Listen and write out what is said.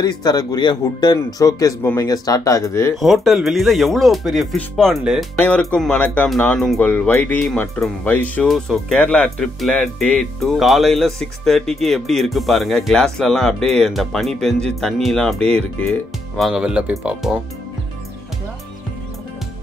தரக்கூடிய ஹுட்டன் showcase பொம்மைங்க start ஆகுது. Hotel வெளியில எவ்வளவு பெரிய ஃபிஷ் பாண்டு. அனைவருக்கும் வணக்கம், நான் உங்கள் வைடி மற்றும் வைஷு. ஸோ கேரளா ட்ரிப்ல டே 2 காலையில 6:30க்கு எப்படி இருக்கு பாருங்க. கிளாஸ்லலாம் அப்படியே அந்த பனி பெஞ்சு தண்ணிலாம் அப்படியே இருக்கு. வாங்க வெளில போய் பார்ப்போம்.